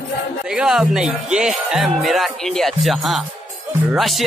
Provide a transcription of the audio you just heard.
देखा आपने, ये है मेरा इंडिया जहां रशिया।